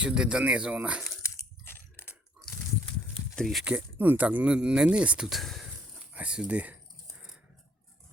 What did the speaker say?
Сюди донизу вона трішки, ну так, ну не низ тут, а сюди.